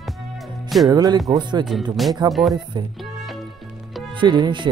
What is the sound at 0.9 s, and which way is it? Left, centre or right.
Speech, centre.